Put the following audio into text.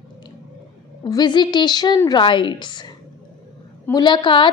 Visitation rights, मुलाकात।